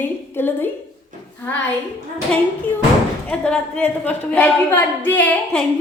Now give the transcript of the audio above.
কেলে তুই? High. Thank you, এত রাত্রে এত কষ্ট করে। Happy birthday. Thank.